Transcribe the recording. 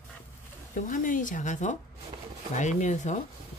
좀 화면이 작아서 말면서.